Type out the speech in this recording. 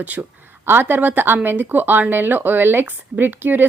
ఆ తర్వాత అమ్మేందుకు ఆన్లైన్లో OLX, బ్రిట్క్యూరియస్.